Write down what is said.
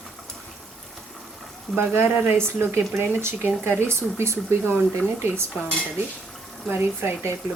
బగారా రైస్లోకి ఎప్పుడైనా chicken curry సూపీ సూపీగా ఉంటేనే టేస్ట్ బాగుంటుంది. మరి ఫ్రై టైప్లో.